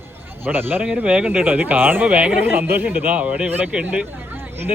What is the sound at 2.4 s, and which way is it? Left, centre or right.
Speech, right.